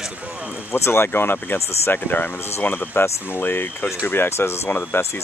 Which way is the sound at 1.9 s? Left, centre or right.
Left.